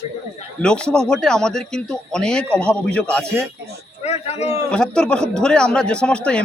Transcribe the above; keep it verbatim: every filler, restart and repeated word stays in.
লোকসভা ভোটে আমাদের কিন্তু অনেক অভাব অভিযোগ আছে। পঁচাত্তর বছর ধরে আমরা যে সমস্ত।